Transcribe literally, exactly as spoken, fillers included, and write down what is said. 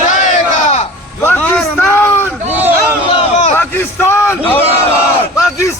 Pakistan, Pakistan, Pakistan.